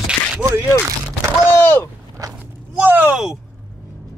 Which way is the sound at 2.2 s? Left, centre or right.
Right.